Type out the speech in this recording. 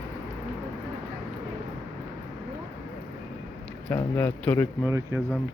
Bir tane daha török mörök yazan bir